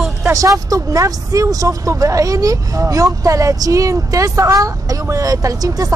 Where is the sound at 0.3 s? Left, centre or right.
Right.